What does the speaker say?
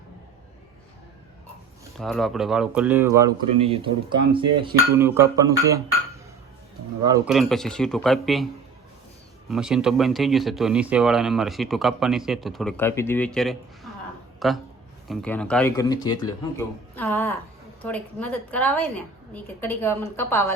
તો હાલો, આપણે વાળું કરી લેવી. વાળું કરીને હજી થોડુંક કામ છે, સીટું એવું કાપવાનું છે. તો વાળું કરીને પછી સીટું કાપી. મશીન તો બંધ થઈ ગયું છે, તો નીચેવાળાને મારે સીટું કાપવાની છે, તો થોડીક કાપી દેવી અત્યારે. હા. કા કેમ કે એના કારીગર નથી એટલે શું કેવું? હા, થોડીક મદદ કરાવાય ને. ઈ કે ઘડીક મને કપાવા.